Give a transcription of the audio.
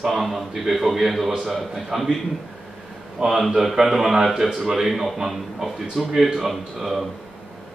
Bahn und die BVG und sowas ja halt nicht anbieten. Und da könnte man halt jetzt überlegen, ob man auf die zugeht und